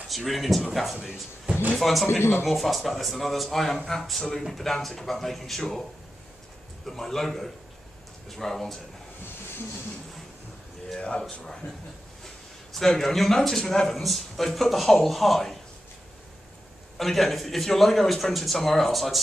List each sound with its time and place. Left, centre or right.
0.2 s speech: centre
2.0 s speech: left
2.4 s speech: centre
6.9 s a man's voice: centre
11.0 s speech: centre
12.7 s speech: centre
16.9 s speech: centre